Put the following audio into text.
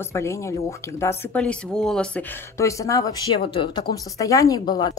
Воспаление легких, да, сыпались волосы, то есть она вообще вот в таком состоянии была.